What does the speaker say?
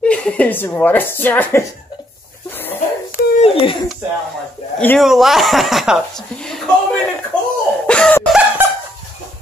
Use your water shirt. What? You sound like that. You laughed. You called me Nicole.